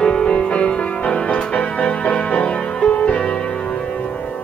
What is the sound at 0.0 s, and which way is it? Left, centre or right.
Music, left.